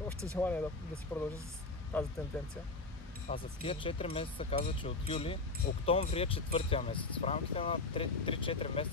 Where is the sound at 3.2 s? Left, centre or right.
Centre.